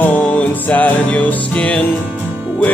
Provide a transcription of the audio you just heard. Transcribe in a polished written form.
Inside your skin.